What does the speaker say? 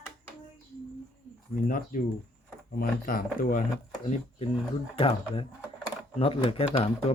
มีน็อตอยู่ประมาณ3ตัวนะครับอันนี้เป็นรุ่นเก่าแล้ว น็อตเหลือแค่3ตัว